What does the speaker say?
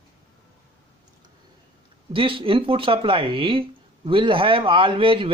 This input supply will have always